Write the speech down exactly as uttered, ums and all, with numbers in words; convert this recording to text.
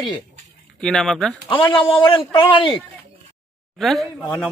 কি নাম আপনার? আমার নাম অমরেন প্রামাণিক। আপনার? আমার নাম।